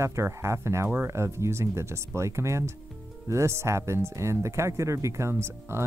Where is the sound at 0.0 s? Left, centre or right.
Right.